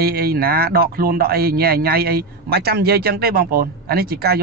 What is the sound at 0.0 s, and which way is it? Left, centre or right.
Speech, right.